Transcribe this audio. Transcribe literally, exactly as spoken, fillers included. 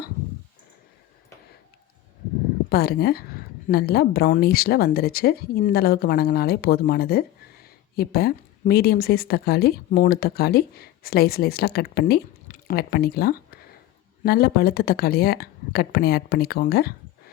பாருங்கள், நல்லா ப்ரௌனிஷில் வந்துருச்சு. இந்த அளவுக்கு வணங்கினாலே போதுமானது. இப்போ மீடியம் சைஸ் தக்காளி மூணு தக்காளி ஸ்லைஸ் ஸ்லைஸாக கட் பண்ணி ஆட் பண்ணிக்கலாம். நல்ல பழுத்த தக்காளியை கட் பண்ணி ஆட் பண்ணிக்கோங்க.